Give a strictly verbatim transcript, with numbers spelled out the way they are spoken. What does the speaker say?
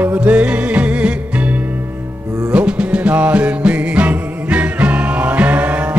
Day, broken hearted me.